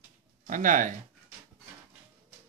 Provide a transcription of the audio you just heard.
Pandai.